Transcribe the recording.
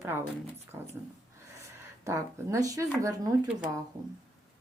Правильно сказано. Так, на що звернуть увагу?